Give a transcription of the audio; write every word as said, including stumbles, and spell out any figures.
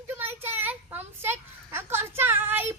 To my channel Pump Set. ഞാൻ കുറച്ചായി.